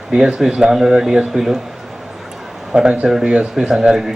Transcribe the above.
DSPs, law and order డిఎస్పీలు, Patancheru DSP, Sangareddy.